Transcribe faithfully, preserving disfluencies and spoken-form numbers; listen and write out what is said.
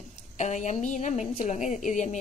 எம்இனா மென் சொல்லுவாங்க, இது எம்ஏ.